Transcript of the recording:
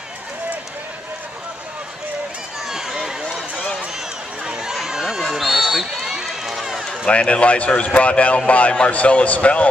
That was interesting. Landon Leiser is brought down by Marcellus Bell.